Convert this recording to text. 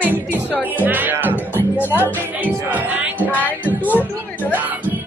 Pink t-shirt. Yeah. Yellow pink t-shirt. And two winners.